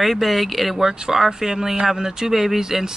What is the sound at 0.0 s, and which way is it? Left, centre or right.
Speech, centre.